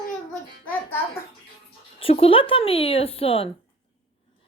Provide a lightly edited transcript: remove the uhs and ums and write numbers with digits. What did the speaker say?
Çikolata mı yiyorsun?